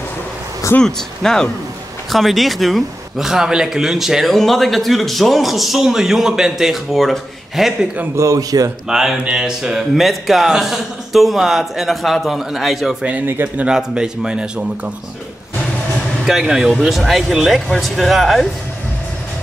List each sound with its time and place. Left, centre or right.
0.8 s speech: centre
8.2 s speech: right
8.8 s speech: centre
16.3 s speech: centre